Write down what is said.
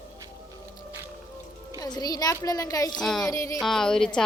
Green ആപ്പിളെല്ലാം കഴിച്ച് കഴിഞ്ഞാൽ ആ ഒരു.